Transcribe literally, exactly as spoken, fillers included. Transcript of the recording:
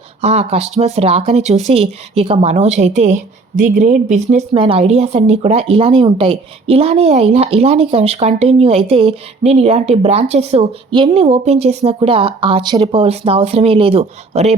ఆ కస్టమర్స్ రాకని చూసి ఇక మనోజ్ అయితే the great business man ideas అన్నీ కూడా ఇలానే ఉంటాయి, ఇలానే ఇలా ఇలానే కంటిన్యూ అయితే నేను ఇలాంటి బ్రాంచెస్ ఎన్ని ఓపెన్ చేసినా కూడా ఆశ్చర్యపోవాల్సిన అవసరమే లేదు. రేపు.